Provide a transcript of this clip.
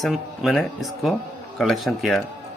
मैंने इसको कलेक्शन किया।